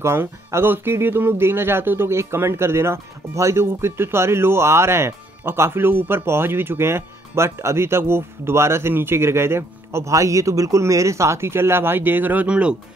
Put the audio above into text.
हूँ। अगर उसकी वीडियो तुम लोग देखना चाहते हो तो एक कमेंट कर देना। और भाई देखो कितने सारे लोग आ रहे हैं और काफ़ी लोग ऊपर पहुंच भी चुके हैं, बट अभी तक वो दोबारा से नीचे गिर गए थे। और भाई ये तो बिल्कुल मेरे साथ ही चल रहा है भाई, देख रहे हो तुम लोग।